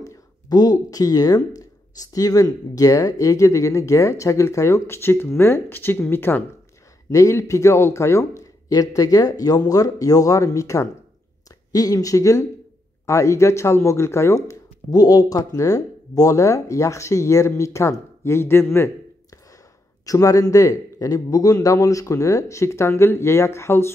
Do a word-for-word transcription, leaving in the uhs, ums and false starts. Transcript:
Bu kiyim Stevenga, ege degani ga, chagilkayo kichikmi, kichikmikan. 내일 비가 올까요? Ertaga yomg'ir yog'armikan. 이 음식을 아이가 잘 먹을까요? Bu ovqatni bola yaxshi yermikan, yeydimi? 주말인데, ya'ni bugun dam olish kuni, 식당을 예약할.